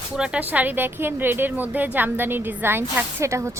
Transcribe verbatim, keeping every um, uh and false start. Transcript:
পুরাটা শাড়ি দেখেন, রেডের মধ্যে জামদানি ডিজাইন থাকছে। এটা হচ্ছে।